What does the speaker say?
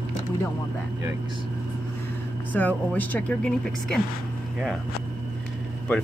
We don't want that. Yikes. So always check your guinea pig skin. Yeah. But